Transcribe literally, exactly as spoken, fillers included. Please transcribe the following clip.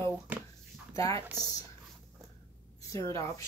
So that's third option.